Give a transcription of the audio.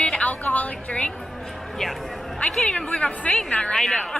Alcoholic drink? Yeah. I can't even believe I'm saying that right now.